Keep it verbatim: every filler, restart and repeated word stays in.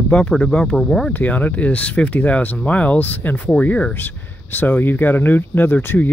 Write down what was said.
Bumper-to-bumper warranty on it is fifty thousand miles and four years. So you've got a new, another two years.